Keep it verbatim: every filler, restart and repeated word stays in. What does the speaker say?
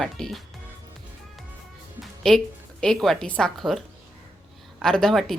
वाटी, एक एक वाटी साखर, अर्धा वाटी.